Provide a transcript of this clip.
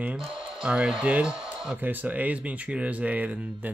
All right, it did. Okay, so A is being treated as A, then